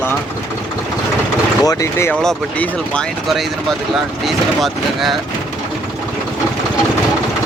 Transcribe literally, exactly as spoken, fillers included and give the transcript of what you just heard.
ஓட்டிகிட்டு எவ்வளோ இப்போ டீசல் பாயிண்ட் குறையுதுன்னு பார்த்துக்கலாம். டீசலை பார்த்துக்கோங்க.